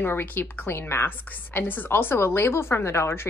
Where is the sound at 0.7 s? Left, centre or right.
Left.